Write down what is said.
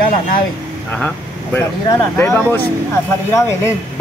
A la nave. Ajá. Bueno, a salir a la nave, vamos a salir a Belén.